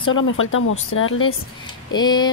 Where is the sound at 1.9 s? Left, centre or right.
Centre.